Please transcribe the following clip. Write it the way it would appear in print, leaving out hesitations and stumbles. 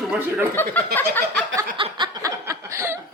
ಶುಭಾಶಯಗಳು.